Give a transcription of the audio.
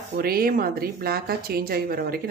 ஒரே மாதிரி பிளாக்காக சேஞ்ச் ஆகி வர வரைக்கும்.